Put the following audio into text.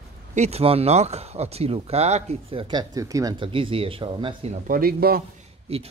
Itt vannak a cilukák, itt a kettő kiment, a Gizi és a Messina padikba. Itt.